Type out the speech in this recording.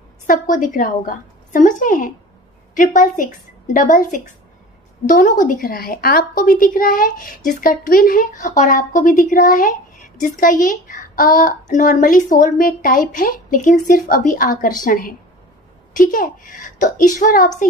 सबको दिख रहा होगा, समझ रहे हैं? 666 66 दोनों को दिख रहा है, आपको भी दिख रहा है जिसका ट्विन है और आपको भी दिख रहा है जिसका ये normally soulmate type है, लेकिन सिर्फ अभी आकर्षण है, ठीक है। तो ईश्वर आपसे